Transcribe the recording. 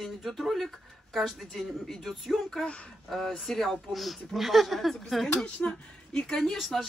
Идет ролик, каждый день идет съемка, сериал, помните, продолжается бесконечно. И, конечно.